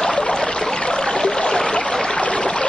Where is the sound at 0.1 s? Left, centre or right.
Left.